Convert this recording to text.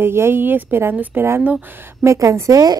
Y ahí esperando, esperando, me cansé.